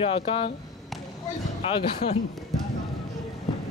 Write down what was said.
あかん。あかん。